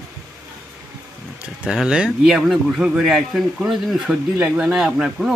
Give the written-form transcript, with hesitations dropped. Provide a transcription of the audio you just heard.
আচ্ছা, তাহলে গিয়ে আপনি গোসল করে আসবেন, কোনোদিন সর্দি লাগবে না, আপনার কোনো।